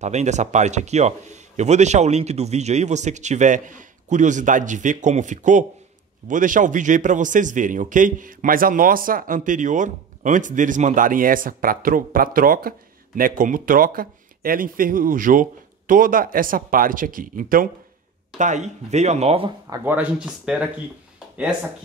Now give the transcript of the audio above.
Tá vendo essa parte aqui, ó? Eu vou deixar o link do vídeo aí, você que tiver curiosidade de ver como ficou, vou deixar o vídeo aí para vocês verem, ok? Mas a nossa anterior, antes deles mandarem essa para troca, né, como troca, ela enferrujou toda essa parte aqui. Então, tá aí, veio a nova. Agora a gente espera que essa aqui